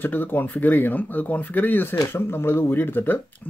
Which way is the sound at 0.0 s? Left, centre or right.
Left.